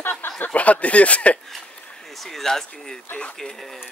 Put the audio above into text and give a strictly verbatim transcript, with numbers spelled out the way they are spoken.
What did you say? She is asking you take care.